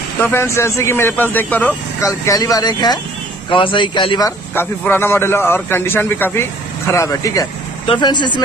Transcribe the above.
तो फ्रेंड्स जैसे कि मेरे पास देख पा रहे हो कल कैलिबर एक है, कावासाकी कैलिबर, काफी पुराना मॉडल है और कंडीशन भी काफी खराब है, ठीक है। तो फ्रेंड्स इसमें